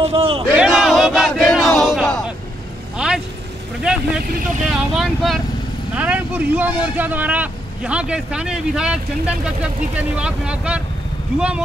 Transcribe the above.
देना होगा, देना होगा। आज प्रदेश नेतृत्व के आह्वान पर नारायणपुर युवा मोर्चा द्वारा यहाँ के स्थानीय विधायक चंदन कश्यप जी के निवास में आकर युवा।